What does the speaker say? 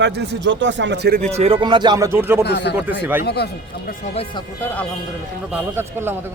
Emergency যত আছে আমরা ছেড়ে দিচ্ছি, এরকম না যে আমরা জোর জবরদস্তি করতেছি ভাই। আমাকে আসুন, আমরা সবাই সাপোর্টার, আলহামদুলিল্লাহ। তোমরা ভালো কাজ করলে আমাদের।